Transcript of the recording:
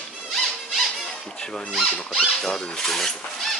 一番人気の形があるんですよね。